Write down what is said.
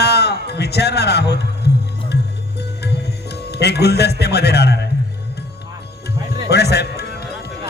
विचारणार आहोत, हे गुलदस्तेमध्ये राहणार आहे. कोण आहे साहेब?